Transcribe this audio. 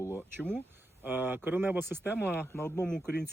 Чому? Коренева система на одному корінцю.